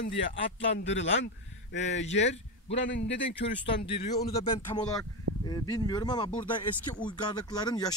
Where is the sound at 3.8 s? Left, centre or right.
Centre.